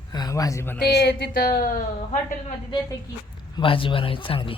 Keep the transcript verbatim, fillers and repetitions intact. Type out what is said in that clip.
हा, भाजी बनवायची. ते तिथं हॉटेलमध्ये देते की. भाजी बनवायची चांगली.